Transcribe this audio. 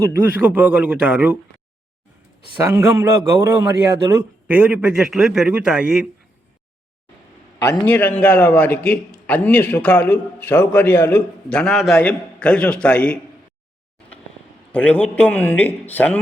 దూసుకుపోగలుగుతారు. సంఘంలో గౌరవ మర్యాదలు, పేరు ప్రతిష్టలు పెరుగుతాయి. అన్ని రంగాల వారికి అన్ని సుఖాలు, సౌకర్యాలు, ధనాదాయం కలిసొస్తాయి. ప్రభుత్వం నుండి.